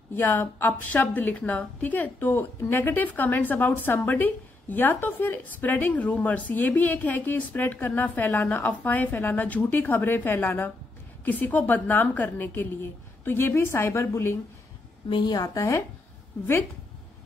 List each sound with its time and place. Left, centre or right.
0.1 s a woman's voice: left
15.0 s a woman's voice: left